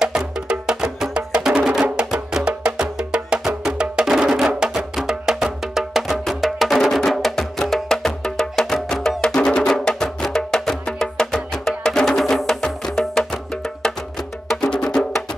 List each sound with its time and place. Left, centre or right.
0.0 s music: centre